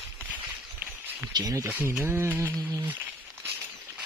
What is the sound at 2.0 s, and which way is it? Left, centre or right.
Speech, right.